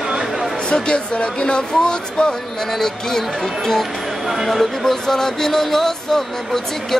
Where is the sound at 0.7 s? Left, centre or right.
Left.